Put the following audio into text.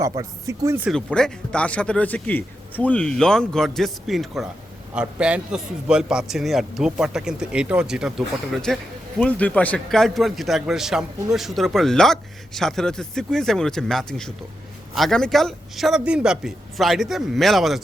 আবার সিকুয়েন্সের উপরে, তার সাথে রয়েছে কি full long gorgeous print করা। আর প্যান্ট তো সুইচ বয়েল পাচ্ছেনই। আর দোপাট্টা কিন্তু এটাও যেটা দোপাট্টা রয়েছে ফুল দুই পাশে কাট ওয়ার্ক, যেটা একবারে সম্পূর্ণ সুতোর উপর লক, সাথে রয়েছে সিকুয়েন্স এবং রয়েছে ম্যাচিং সুতো। আগামীকাল সারাদিন ব্যাপী ফ্রাইডেতে মেলা বাজার।